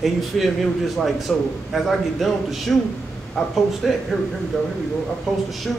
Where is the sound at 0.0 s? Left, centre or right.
Centre.